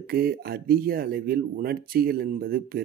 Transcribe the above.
அதிக அளவில் உணர்ச்சிகள் என்பது.